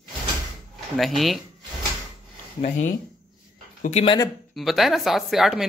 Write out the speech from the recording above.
नहीं नहीं, क्योंकि मैंने बताया ना 7 से 8 महीने।